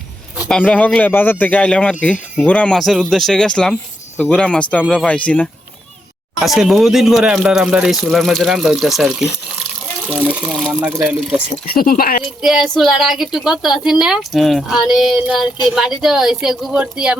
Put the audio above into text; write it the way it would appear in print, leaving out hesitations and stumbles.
আমরা হগলে বাজার থেকে আইলাম আর কি, গুড়া মাছের উদ্দেশ্যে গেছিলাম, তো গুড়া মাছ তো আমরা পাইছি না। আজকে বহুদিন পরে আমরা আমরা এই চুলার মধ্যে রান্না হইতেছে আর কি। তো অনেক সময় মান্না করে লইতেছে। চুলার আগে একটু কত আছে না, হ্যাঁ। মানে আর কি মাটি দেওয়া হয়েছে গোবর দিয়ে।